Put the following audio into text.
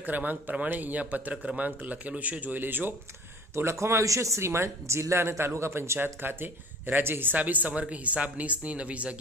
ક્રમાંક પ્રમાણે અહીંયા પત્ર ક્રમાંક લખેલો છે, જોઈ લેજો. તો લખવામાં આવ્યું છે, શ્રીમાન, જિલ્લા અને તાલુકા પંચાયત ખાતે રાજ્ય હિસાબી સંવર્ગ હિસાબનીસની નવી જગ્યા.